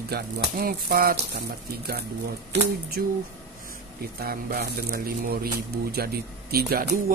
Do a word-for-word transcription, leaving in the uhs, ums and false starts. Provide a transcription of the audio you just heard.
Tiga dua empat tambah tiga dua tujuh ditambah dengan lima ribu jadi tiga dua.